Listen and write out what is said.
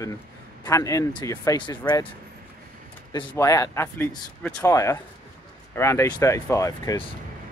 And panting till your face is red. This is why athletes retire around age 35, because